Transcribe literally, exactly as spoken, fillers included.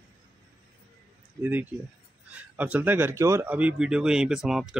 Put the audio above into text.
ये देखिए, अब चलते हैं घर की ओर। अभी वीडियो को यहीं पे समाप्त कर।